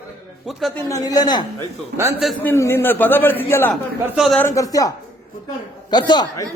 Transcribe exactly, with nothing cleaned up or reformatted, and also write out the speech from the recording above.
ಕೂತ್ಕತೀನಿ ನಾನು ಇಲ್ಲೇನೆ. ನಾನ್ ಸೆನ್ಸ್ ನಿನ್ ನಿನ್ನ ಪದ ಬಳಸಿದ್ಯಲ್ಲ, ಕರ್ಸೋದು ಯಾರನ್ನ ಕರ್ಸ್ತೀಯ? ಕರ್ಸೋ.